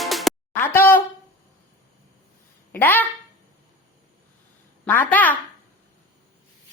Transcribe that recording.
മാത്തോ, എടാ മാത്താ.